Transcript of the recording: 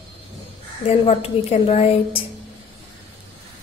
Then what we can write?